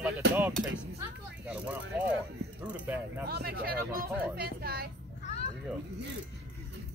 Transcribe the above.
Like a dog chasing. You gotta run hard through the bag, not just you gotta run hard. There you go.